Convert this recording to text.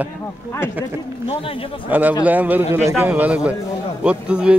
Mana bular ham bir xil ekan baliqlar. 35.